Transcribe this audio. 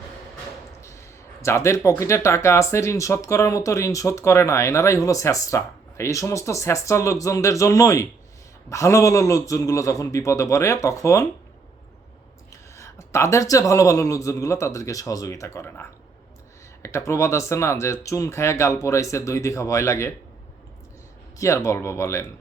যাদের পকেটে টাকা আছে ঋণ শোধ করার মতো ঋণ শোধ করে না, এনারাই হলো স্যাঁচড়া। এই সমস্ত স্যাঁচড়া লোকজনদের জন্যই ভালো ভালো লোকজনগুলো যখন বিপদে পড়ে তখন তাদের চেয়ে ভালো ভালো লোকজনগুলো তাদেরকে সহযোগিতা করে না। একটা প্রবাদ আছে না যে চুন খায়া গাল পড়াইছে দই দেখা ভয় লাগে। কি আর বলবো বলেন।